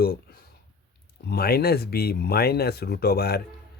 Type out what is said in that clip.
Minus b minus root over.